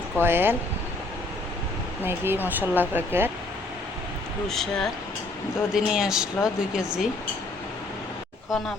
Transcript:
Coil, Maggi মশলা packet, Rusha দধি নিয়ে আসলো 2 KG. এখন।